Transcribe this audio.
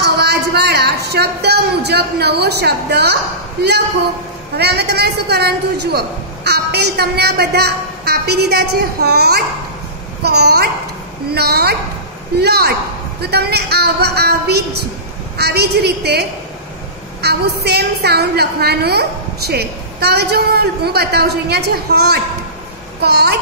અવાજવાળા શબ્દ મુજબ નવો શબ્દ લખો. હવે આમાં તમારે શું કરવાનું હતું? જુઓ, આપેલ તમને આ બધા આપી દીધા છે, હોટ, કોટ, not, લોટ. તો તમને આવી જ રીતે આવું સેમ સાઉન્ડ લખવાનું છે. તો હવે જો હું બતાવું છું, અહીંયા છે હોટ, કોટ.